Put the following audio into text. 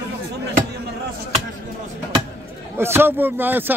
الصوبوا مع.